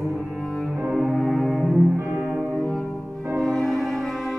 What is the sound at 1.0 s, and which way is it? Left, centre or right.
Cello, centre.